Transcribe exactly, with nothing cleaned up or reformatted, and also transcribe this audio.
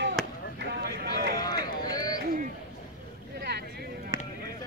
Good attitude.